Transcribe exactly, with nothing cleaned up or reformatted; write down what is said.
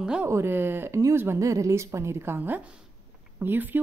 ஒரு நியூஸ் வந்து ரிலீஸ் பண்ணியிருக்காங்க. If you.